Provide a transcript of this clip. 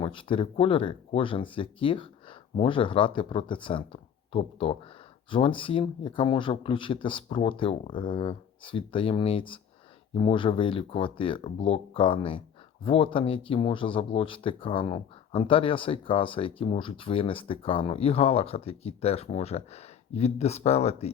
Чотири кольори, кожен з яких може грати проти центру. Тобто Жуансін, яка може включити спротив, світ таємниць і може вилікувати блок Кани, Вотан, який може заблочити Кану, Антаріас Айкаса, які можуть винести Кану, і Галахад, який теж може і віддиспелити,